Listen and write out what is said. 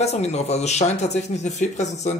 Pressung hinten drauf. Also es scheint tatsächlich nicht eine Fehlpressung zu sein.